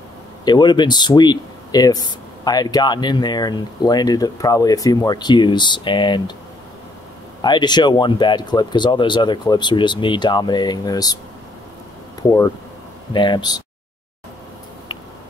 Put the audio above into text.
It would have been sweet if I had gotten in there and landed probably a few more cues, and I had to show one bad clip because all those other clips were just me dominating those poor nabs.